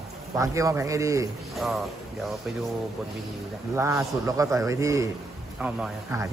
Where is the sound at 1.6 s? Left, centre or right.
Centre.